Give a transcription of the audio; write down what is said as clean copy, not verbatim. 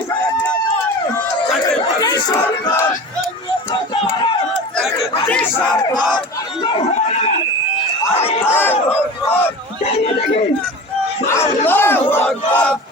Zaker party Sarkar. Zaker party Sarkar.